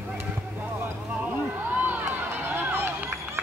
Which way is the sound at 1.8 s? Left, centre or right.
Right.